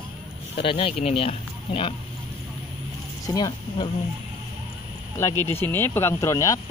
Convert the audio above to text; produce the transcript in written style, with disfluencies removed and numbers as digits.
Caranya gini nih ya. Ini ya. Sini ya. Lagi di sini pegang drone-nya.